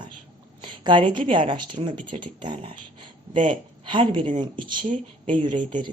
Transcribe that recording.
Gayretli bir araştırma bitirdik derler ve her birinin içi ve yüreği derindir.